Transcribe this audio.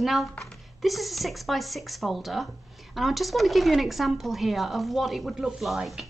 Now, this is a 6x6 folder, and I just want to give you an example here of what it would look like.